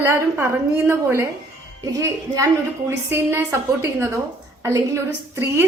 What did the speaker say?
എല്ലാവരും പറഞ്ഞിരുന്ന പോലെ ഞാൻ ഒരു കുളിസീനെ സപ്പോർട്ട് ചെയ്യുന്നതോ അല്ലെങ്കിൽ ഒരു സ്ത്രീയെ.